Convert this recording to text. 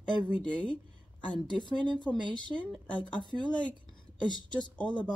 every day and different information. Like, I feel like it's just all about.